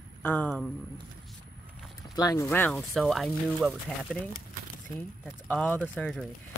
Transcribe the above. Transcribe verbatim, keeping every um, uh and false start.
Um, flying around, so I knew what was happening. See, that's all the surgery.